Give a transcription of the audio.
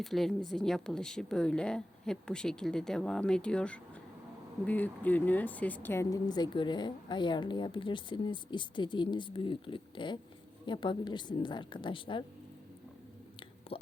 Liflerimizin yapılışı böyle. Hep bu şekilde devam ediyor. Büyüklüğünü siz kendinize göre ayarlayabilirsiniz. İstediğiniz büyüklükte yapabilirsiniz arkadaşlar. Bu